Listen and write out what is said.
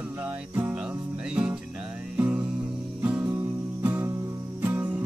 Light, love me tonight.